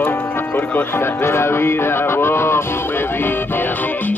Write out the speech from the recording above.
Por cosas de la vida vos me viste a mí.